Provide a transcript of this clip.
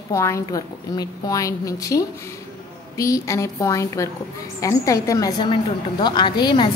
Point వరకు, mid point నుంచి P అనే పాయింట్ వరకు ఎంత అయితే మెజర్మెంట్ ఉంటుందో అదే.